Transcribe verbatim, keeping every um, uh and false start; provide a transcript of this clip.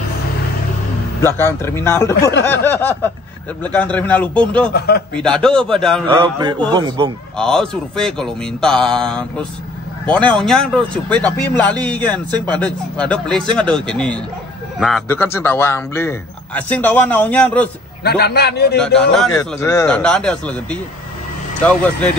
Belakang terminal tuh. Belakang terminal Ubung tuh. Pidado pada Oh, Ubung, Ubung. Oh, survei kalau minta terus pokoknya onyang terus survei tapi melali kan sing pada pada place sing ada kini. Nah, itu kan sing tawang beli. Sing tawang onyang terus. Nah, dandan dia di dandan dandan dia selegenti. Tahu gue.